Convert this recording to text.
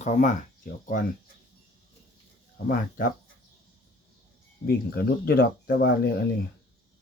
เข้ามาเดี๋ยวก่อน เข้ามาจับ วิ่งกระดุดอยู่ดอก แต่ว่าเรื่องอันนี้